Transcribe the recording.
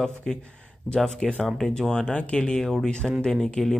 जाफ के सामने जोआना के लिए ऑडिशन देने के लिए।